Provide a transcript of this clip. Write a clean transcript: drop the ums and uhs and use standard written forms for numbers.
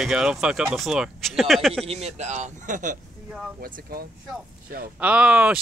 You go, don't fuck up the floor. No, he meant the what's it called? Shelf. Shelf. Oh,